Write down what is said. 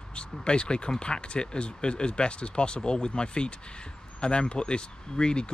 Just basically compact it as best as possible with my feet, and then put this really